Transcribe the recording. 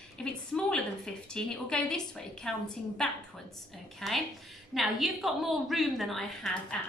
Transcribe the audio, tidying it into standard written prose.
If it's smaller than 15, it will go this way, counting backwards, okay? Now, you've got more room than I have at